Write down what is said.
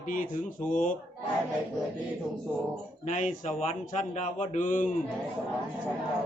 ดีถึงสุข ได้ไปเกิดดีถึงสุข ในสวรรค์ชั้นดาวดึงส์ ในสวรรค์ชั้นดาว